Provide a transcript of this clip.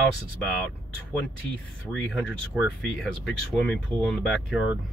House, it's about 2,300 square feet, has a big swimming pool in the backyard.